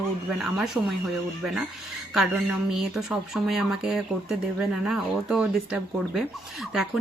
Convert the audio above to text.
উঠবে না, আমার সময় হয়ে উঠবে না, কারণ মেয়ে তো সব সময় আমাকে করতে দেবে না, না ও তো ডিস্টার্ব করবে। তো এখন।